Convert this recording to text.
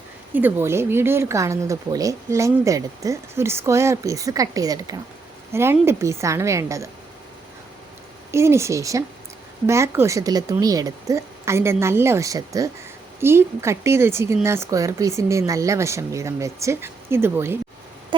ഇതുപോലെ വീഡിയോയിൽ കാണുന്നത് പോലെ ലെങ്ത് എടുത്ത് ഒരു square piece cut ചെയ്തെടുക്കണം. രണ്ട് പീസാണ് വേണ്ടത്. ഇതിന് ശേഷം ബാക്ക് വശത്തിലെ തുണിയെടുത്ത് അതിന്റെ നല്ല വശത്ത് ഈ കട്ട് ചെയ്ത് വെച്ചിരിക്കുന്ന സ്ക്വയർ പീസിന്റെ നല്ല വശം വീതം വെച്ച് ഇതുപോലെ.